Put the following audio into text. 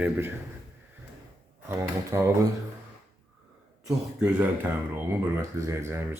Bir hamam otağıdır. Çox gözəl təmir olunub, hörmətli izləyicilərimiz.